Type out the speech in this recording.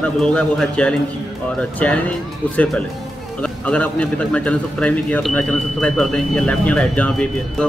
Blog है वो है चैलेंज, और चैलेंज उससे पहले अगर आपने अभी तक मेरा चैनल सब्सक्राइब नहीं किया तो मेरा चैनल सब्सक्राइब कर दें, या लेफ्ट या राइट जहाँ भी है।